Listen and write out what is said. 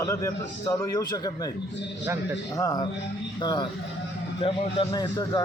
चालत येत चालू येऊ शकत नाही. हां, त्यामुळे त्यांना इथं जा.